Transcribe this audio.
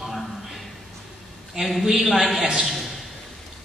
Armor. And we, like Esther,